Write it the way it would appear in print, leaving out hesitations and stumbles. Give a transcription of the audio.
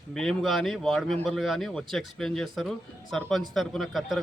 మేము కానీ వార్డు మెంబర్లు కానీ వచ్చి ఎక్స్ప్లెయిన్ చేస్తారు. సర్పంచ్ తరపున కత్తెర.